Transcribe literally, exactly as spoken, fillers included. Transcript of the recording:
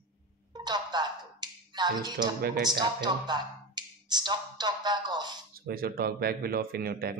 Talk back. Use talk back, I tap Stop here. Talk back. Stop talk back off. So guys, your talk back will off in your tab.